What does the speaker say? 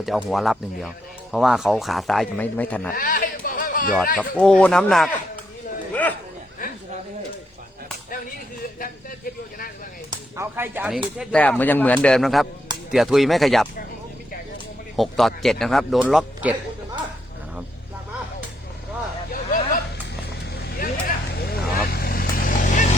จะเอาหัวรับอย่างเดียว เพราะว่าเขาขาซ้ายจะไม่ถนัด หยอดครับโอ้น้ำหนัก เอาใครจะ อันนี้แต้มมันยังเหมือนเดิมนะครับ เตี่ยทุยไม่ขยับ6-7นะครับ โดนล็อก7นะครับ ครับ